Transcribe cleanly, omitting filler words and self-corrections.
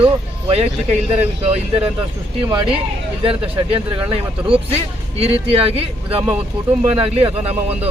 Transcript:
ವೈಯಕ್ತಿಕ ಇಲ್ದಿರಂತ ಸೃಷ್ಟಿ ಮಾಡಿ, ಇಲ್ದಿರಂತ ಷಡ್ಯಂತ್ರಗಳನ್ನ ಇವತ್ತು ರೂಪಿಸಿ, ಈ ರೀತಿಯಾಗಿ ನಮ್ಮ ಒಂದು ಕುಟುಂಬನಾಗ್ಲಿ ಅಥವಾ ನಮ್ಮ ಒಂದು.